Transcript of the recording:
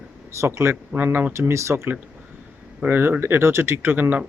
Chocolate, ওনার নাম হচ্ছে miss chocolate, এটা হচ্ছে টিকটকের নাম।